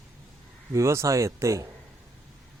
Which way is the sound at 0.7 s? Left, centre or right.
Right.